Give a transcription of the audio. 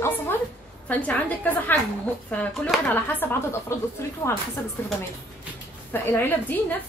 أصغر، فانت عندك كذا حجم، فكل واحد على حسب عدد افراد أسرته وعلى حسب استخداماته. فالعلب دي نفس.